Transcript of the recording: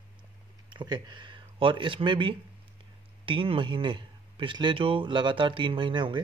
Okay, और इसमें भी 3 महीने पिछले जो लगातार 3 महीने होंगे।